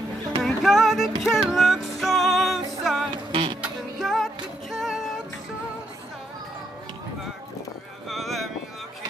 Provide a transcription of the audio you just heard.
And God, the kid looks so sad. And God, the kid looks so sad. Like the river, let me look.